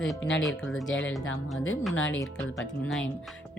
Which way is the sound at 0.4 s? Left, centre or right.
Centre.